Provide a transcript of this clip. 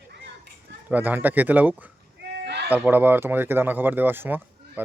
তোরা ধানটা খেতে লাগুক, তারপর আবার তোমাদেরকে দানা খাবার দেওয়ার সময়।